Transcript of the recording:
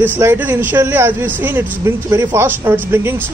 This light is initially, as we've seen, it's blinks very fast. Now it's blinking.